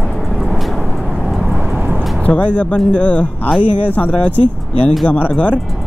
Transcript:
So guys अपन आ ही गए सांतरागाछी, यानी कि हमारा घर।